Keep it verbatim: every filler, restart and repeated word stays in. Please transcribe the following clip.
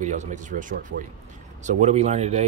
Videos. I'll make this real short for you. So what are we learning today?